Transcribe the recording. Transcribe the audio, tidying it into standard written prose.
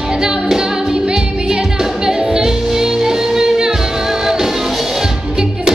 And now it's got me, baby, and I've been singing every night. Kick.